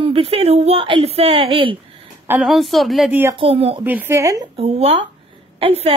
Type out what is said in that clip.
بالفعل هو الفاعل. العنصر الذي يقوم بالفعل هو الفاعل.